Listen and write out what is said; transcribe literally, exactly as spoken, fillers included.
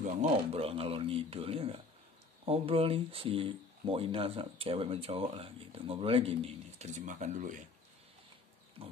Ngobrol ngalor ngidul ya nggak? Ngobrol nih si Moina cewek sama cowok lah gitu. Ngobrolnya gini nih, terjemahkan dulu ya.